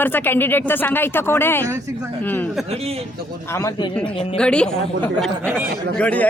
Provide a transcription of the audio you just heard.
Candidate तर सांगा, इथं कोण आहे? गडी. गडी.